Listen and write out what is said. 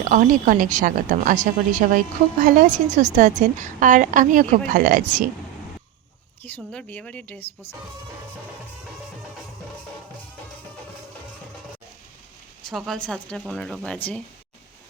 অনেক অনেক স্বাগতম। আশা করি সবাই খুব ভালো আছেন, সুস্থ আছেন, আর আমিও খুব ভালো আছি। কি সুন্দর বিয়েবাড়ির ড্রেস পোশাক। সকাল 7:15 বাজে।